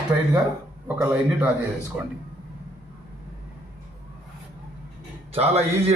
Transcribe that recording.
స్ట్రైట్గా ఒక లైన్ని డ్రా చేసేసుకోండి. చాలా ఈజీ.